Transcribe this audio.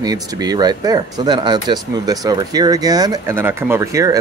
Needs to be right there. So then I'll just move this over here again, and then I'll come over here.